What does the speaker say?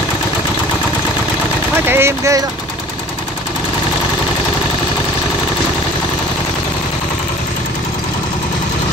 Nó chạy im ghê đó.